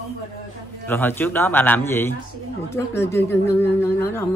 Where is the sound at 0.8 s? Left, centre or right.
Centre.